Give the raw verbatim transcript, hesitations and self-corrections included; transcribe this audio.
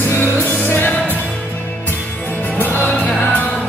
To the sound, but now.